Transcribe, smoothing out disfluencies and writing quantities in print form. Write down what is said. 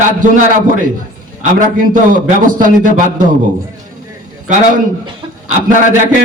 চারজনের উপরে আমরা কিন্তু ব্যবস্থা নিতে বাধ্য হব। কারণ আপনারা দেখেন।